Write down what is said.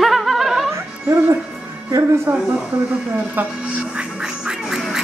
Guarda, guarda sotto la coperta.